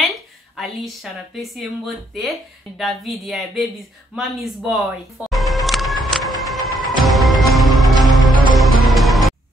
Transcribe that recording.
Alisha, napesi ye mbote. David ya babies, mommy's boy.